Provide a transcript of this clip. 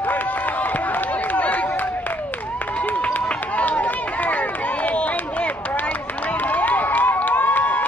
Great hit, Bryce. Great hit.